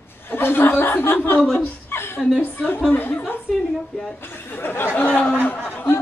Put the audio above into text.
A dozen books have been published, and they're still coming. He's not standing up yet.